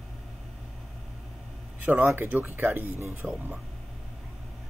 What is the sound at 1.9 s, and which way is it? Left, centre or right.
Speech, right.